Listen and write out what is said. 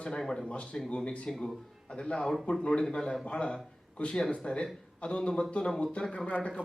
ಚೆನ್ನಾಗಿ ಮಾಡಿದ್ರು. ಮಾಸ್ಟರಿಂಗು, ಮಿಕ್ಸಿಂಗು ಅದೆಲ್ಲ ಔಟ್ಪುಟ್ ನೋಡಿದ ಮೇಲೆ ಬಹಳ ಖುಷಿ ಅನಿಸ್ತಾ ಇದೆ. ಅದೊಂದು. ಮತ್ತು ನಮ್ಮ ಉತ್ತರ ಕರ್ನಾಟಕ.